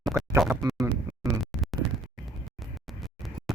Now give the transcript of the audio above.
นกกระจอกครับ